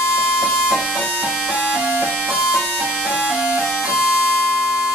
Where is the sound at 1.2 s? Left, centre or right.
Right.